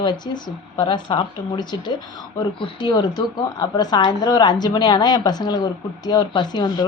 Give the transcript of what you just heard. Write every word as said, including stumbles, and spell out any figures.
வச்சு சூப்பராக சாப்பிட்டு முடிச்சுட்டு ஒரு குட்டி ஒரு தூக்கம். அப்புறம் சாயந்தரம் ஒரு அஞ்சு மணி ஆனால் என் பசங்களுக்கு ஒரு குட்டியாக ஒரு பசி வந்துடும்.